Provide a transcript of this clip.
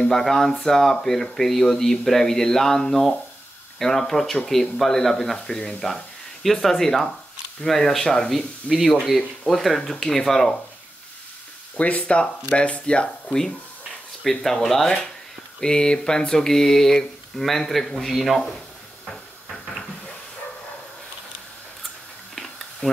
In vacanza, per periodi brevi dell'anno, è un approccio che vale la pena sperimentare. Io stasera, prima di lasciarvi, vi dico che oltre alle zucchine farò questa bestia qui, spettacolare, e penso che mentre cucino.